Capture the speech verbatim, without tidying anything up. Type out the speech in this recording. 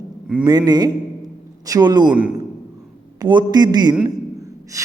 মেনে চলুন। প্রতিদিন।